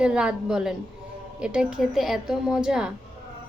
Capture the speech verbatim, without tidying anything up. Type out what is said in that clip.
রাত বলেন, এটা খেতে এত মজা।